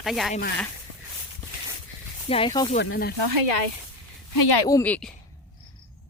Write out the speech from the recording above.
ก็ยายมา ยายเข้าสวนนั่นนะแล้วให้ยายอุ้มอีก